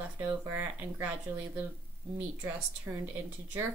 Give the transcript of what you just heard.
Left over, and gradually the meat dress turned into jerk.